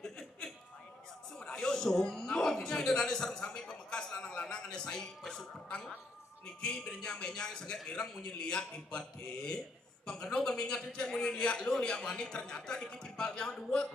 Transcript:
Sing madaya. Sombong. Nah, makanya ida dané sareng sami pamekas lanang-lanang ané sai pesu peteng. Niki bénjang-bénjang saget mireng munyi liak di bete. Pang kena ban mingatin cek munyi liak luh, liak muani, ternyata niki timpal tiang dua.